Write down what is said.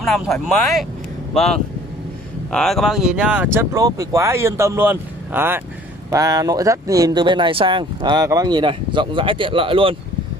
Năm thoải mái. Vâng. Đấy, các bác nhìn nhá, chất lốp thì quá yên tâm luôn. Đấy. Và nội thất nhìn từ bên này sang, các bác nhìn này, rộng rãi tiện lợi luôn.